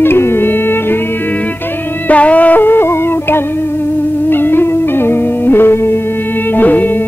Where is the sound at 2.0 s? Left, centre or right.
Left.